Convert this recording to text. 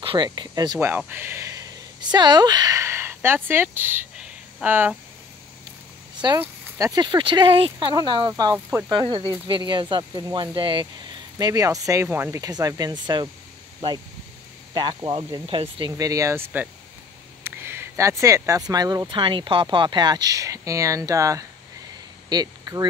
Crick as well. So that's it. So that's it for today. I don't know if I'll put both of these videos up in one day. Maybe I'll save one because I've been so like backlogged in posting videos, but that's it. That's my little tiny pawpaw patch, and it grew.